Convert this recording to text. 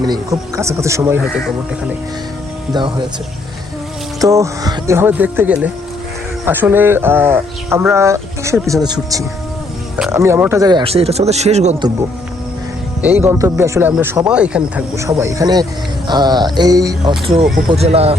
মানে খুব কাছাকাছি সময় হয়তো কবরটা এখানে দেওয়া হয়েছে। তো এভাবে দেখতে গেলে আসলে আমরা কিসের পিছনে ছুটছি? আমি এমন একটা জায়গায় আসছি, এটা হচ্ছে আমাদের শেষ গন্তব্য। এই গন্তব্যে আসলে আমরা সবাই এখানে থাকবো, সবাই এখানে এই অত্র উপজেলা।